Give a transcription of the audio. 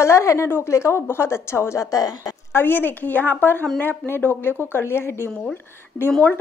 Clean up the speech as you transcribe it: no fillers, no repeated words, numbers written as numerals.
Colour है ना ढोकले का वो बहुत अच्छा हो जाता है। अब ये देखिए यहाँ पर हमने अपने ढोकले को कर लिया है डीमोल्ड।